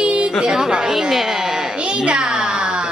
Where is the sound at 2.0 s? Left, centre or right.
Right.